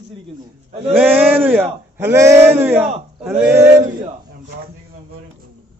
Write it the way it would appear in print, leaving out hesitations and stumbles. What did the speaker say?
Hallelujah, hallelujah, hallelujah. ഞാൻ പ്രാർത്ഥിക്കുന്ന.